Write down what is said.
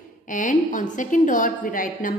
And on second dot we write number.